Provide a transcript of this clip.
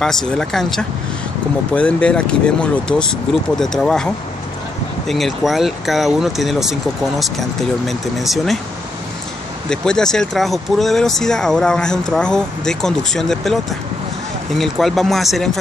Espacio de la cancha. Como pueden ver, aquí vemos los dos grupos de trabajo, en el cual cada uno tiene los 5 conos que anteriormente mencioné. Después de hacer el trabajo puro de velocidad, ahora van a hacer un trabajo de conducción de pelota, en el cual vamos a hacer énfasis.